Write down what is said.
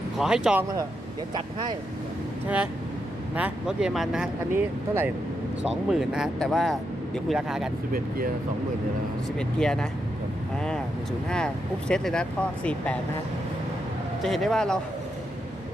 ขอให้จองมาเถอะ เดี๋ยวจัดให้ ใช่ไหมนะรถเยอรมันนะฮะอันนี้เท่าไหร่20,000นะฮะแต่ว่าเดี๋ยวคุยราคากัน 11 เกียร์20,000เนี่ยนะครับ 11 เกียร์นะ105 group set เลยนะท่อ 48 นะฮะ จะเห็นได้ว่าเรา